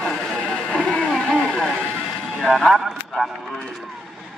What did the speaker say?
ที่นี่เลยเสี่ยนัทสั่งลุย